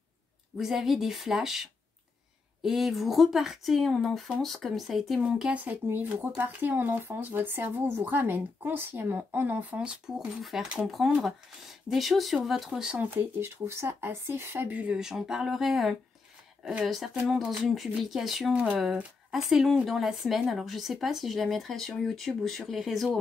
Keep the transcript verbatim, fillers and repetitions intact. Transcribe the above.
Vous avez des flashs et vous repartez en enfance, comme ça a été mon cas cette nuit. Vous repartez en enfance, votre cerveau vous ramène consciemment en enfance pour vous faire comprendre des choses sur votre santé. Et je trouve ça assez fabuleux. J'en parlerai euh, euh, certainement dans une publication euh, assez longue dans la semaine. Alors je sais pas si je la mettrai sur YouTube ou sur les réseaux.